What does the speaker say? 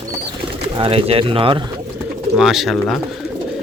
আর এই যে নর, মাশাল্লাহ।